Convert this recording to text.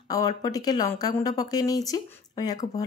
ଆଉ ଅଳ୍ପ ଟିକେ ଲଙ୍କା ଗୁଣ୍ଡ ପକାଇ ନେଇଛି। ଆଉ ଏହାକୁ ଭଲ।